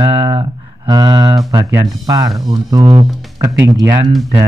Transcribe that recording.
Bagian depar untuk ketinggian.